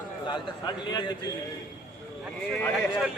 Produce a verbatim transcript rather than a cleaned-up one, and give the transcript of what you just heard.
লালটা।